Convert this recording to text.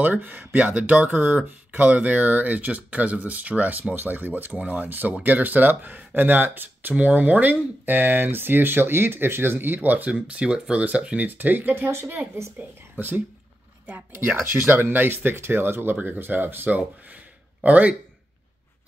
But yeah, the darker color there is just because of the stress, most likely what's going on. So we'll get her set up and that tomorrow morning and see if she'll eat. If she doesn't eat, we'll have to see what further steps we need to take. The tail should be like this big. Let's see. That big. Yeah, she should have a nice thick tail. That's what leopard geckos have. So, all right.